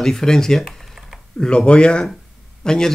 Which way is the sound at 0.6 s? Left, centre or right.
Centre.